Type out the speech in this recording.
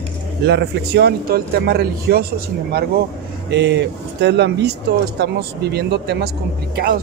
La reflexión y todo el tema religioso. Sin embargo, ustedes lo han visto, estamos viviendo temas complicados.